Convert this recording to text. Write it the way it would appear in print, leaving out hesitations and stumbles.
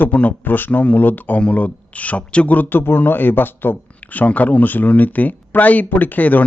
গুরুত্বপূর্ণ প্রশ্ন, মূলদ অমূলদ সবচেয়ে গুরুত্বপূর্ণ এই বাস্তব সংখ্যার অনুশীলনীতে প্রায় পরীক্ষায় এই ধরনের।